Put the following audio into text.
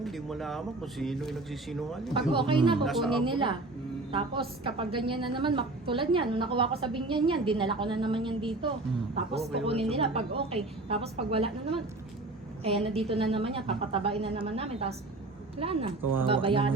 Hindi mo malaman kung sino yung nagsisinungaling. Pag okay na, kukunin nila. Tapos kapag ganyan na naman, tulad niyan, nung nakuha ko sa Biñan yan, dinala ko na naman yan dito. Tapos kukunin nila pag okay. Tapos pag wala na naman, kaya na dito na naman yan, papatabain na naman namin. Tapos wala na. Kawawa Babayaan.